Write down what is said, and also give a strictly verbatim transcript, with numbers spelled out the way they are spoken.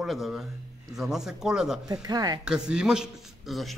Коледа, бе. За нас е Коледа. Така е. Като си имаш... Защо?